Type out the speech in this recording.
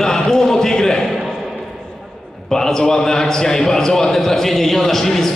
Dla Uomo Tigre. Bardzo ładna akcja i bardzo ładne trafienie Jana Śliwińskiego.